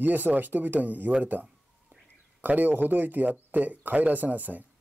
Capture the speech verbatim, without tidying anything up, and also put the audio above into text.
イエスは人々に言われた。彼をほどいてやって帰らせなさい。